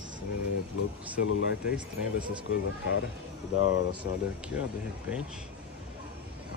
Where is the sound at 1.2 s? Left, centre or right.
Left.